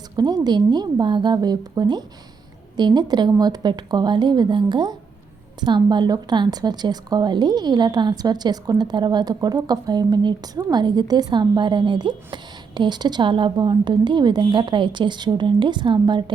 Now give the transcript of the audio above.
వేసుకుని దీన్ని బాగా వేపుకొని దీన్ని తిరగమూత పెట్టుకోవాలి. ఈ విధంగా సాంబార్లోకి ట్రాన్స్ఫర్ చేసుకోవాలి. ఇలా ట్రాన్స్ఫర్ చేసుకున్న తర్వాత కూడా ఒక 5 మినిట్స్ మరిగితే సాంబార్ అనేది టేస్ట్ చాలా బాగుంటుంది. ఈ విధంగా ట్రై చేసి చూడండి. సాంబార్.